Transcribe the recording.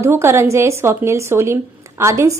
मधु करंजे, स्वप्नील सोलीम आदींसह.